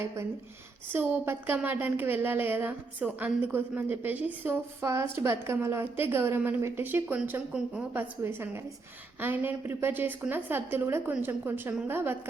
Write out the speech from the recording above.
అయిపోయింది. సో బతుకమ్మ ఆడడానికి వెళ్ళాలి కదా, సో అందుకోసం అని చెప్పేసి సో ఫస్ట్ బతుకమ్మలో అయితే గౌరమ్మని పెట్టేసి కొంచెం కుంకుమ పసుపు వేసాను గైస్. అండ్ నేను ప్రిపేర్ చేసుకున్న సత్తులు కూడా కొంచెం కొంచెంగా బతుకమ్మ.